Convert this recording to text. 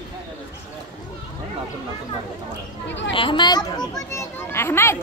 Ahmad, Ahmad.